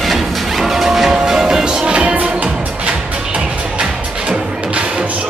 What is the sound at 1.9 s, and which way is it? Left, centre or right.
Music, right.